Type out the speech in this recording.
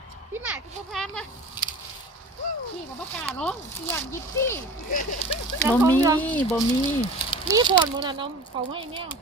พี่หมาคือบ่พามา พี่ก็บ่กล้าลงพี่อยากหยิบพี่ บ่มีบ่มี มีผลหมู่นั้นเอาเขาไม่แมว